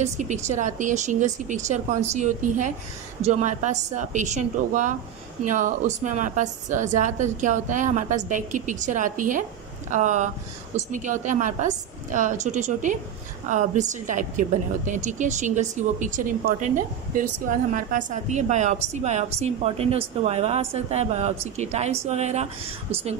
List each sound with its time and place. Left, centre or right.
0.0 s speech: right